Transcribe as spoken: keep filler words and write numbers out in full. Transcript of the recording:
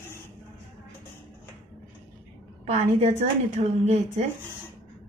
पाणी त्याचं निथळून घ्यायचंय.